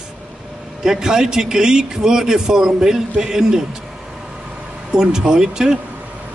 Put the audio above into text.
Der Kalte Krieg wurde formell beendet. Und heute?